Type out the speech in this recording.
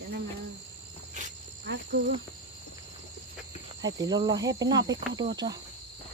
Hai tí lo lo hết bên nào bên có đồ cho.